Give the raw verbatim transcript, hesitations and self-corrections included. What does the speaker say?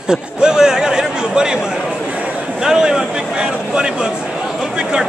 Wait, wait, I got to interview a buddy of mine. Not only am I a big fan of the funny books, I'm a big cartoon.